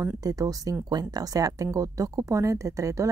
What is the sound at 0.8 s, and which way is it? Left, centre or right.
A woman's voice, right.